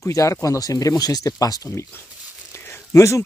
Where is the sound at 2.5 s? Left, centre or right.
Left.